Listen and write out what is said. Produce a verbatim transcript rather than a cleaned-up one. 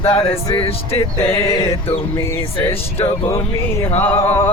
সৃষ্টিতে তুমি শ্রেষ্ঠ ভূমি হও।